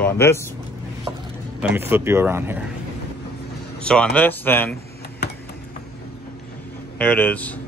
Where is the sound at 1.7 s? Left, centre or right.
Centre.